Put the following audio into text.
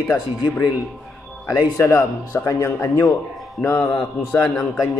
Si Jibril alayhi salam sa kanyang anyo na kung saan ang kanyang